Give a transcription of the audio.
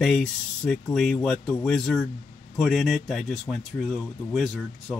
Basically what the wizard put in it. I just went through the wizard. So.